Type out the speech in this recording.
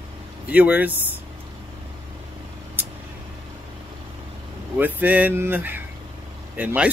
Viewers, in my